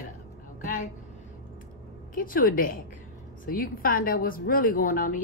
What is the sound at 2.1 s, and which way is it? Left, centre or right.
A woman's voice, left.